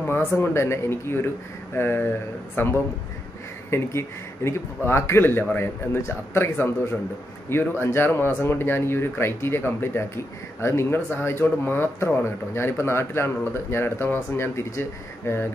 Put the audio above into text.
മാസം കൊണ്ട് തന്നെ എനിക്ക് ഈ ഒരു സംഭവം എനിക്ക് വാക്കുകളില്ല പറയാൻ, എന്ന് വെച്ചാൽ അത്രയ്ക്ക് സന്തോഷമുണ്ട്. ഈ ഒരു 5-6 മാസം കൊണ്ട് ഞാൻ ഈ ഒരു ക്രൈറ്റീരിയ കംപ്ലീറ്റ് ആക്കി. അത് നിങ്ങൾ സഹായിച്ചുകൊണ്ട് മാത്രമാണ് കേട്ടോ. ഞാനിപ്പോൾ നാട്ടിലാണുള്ളത്. ഞാൻ അടുത്ത മാസം ഞാൻ തിരിച്ച്